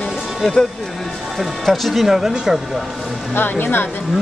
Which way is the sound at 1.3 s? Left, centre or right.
Centre.